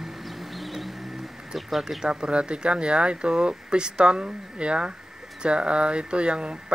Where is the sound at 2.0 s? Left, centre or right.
Right.